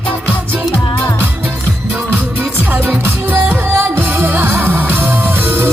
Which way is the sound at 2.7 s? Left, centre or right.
Right.